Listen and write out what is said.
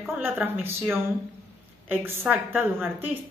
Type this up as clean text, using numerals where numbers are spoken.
Con la transmisión exacta de un artista.